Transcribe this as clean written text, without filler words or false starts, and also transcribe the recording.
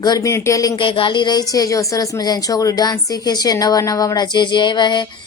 ગરબીની telling કંઈક હાલી રહી છે. જો સરસ મજાની છોકરી ડાન્સ શીખે છે. નવા નવા હમણાં જે જે આવ્યા છે.